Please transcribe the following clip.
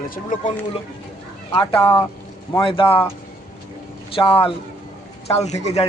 সেগুলো কোনগুলো? আটা, ময়দা, চাল, চাল থেকে যা।